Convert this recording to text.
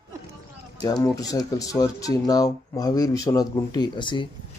त्या मोटरसायकल स्वारचे नाव महावीर विश्वनाथ गुंटे असे.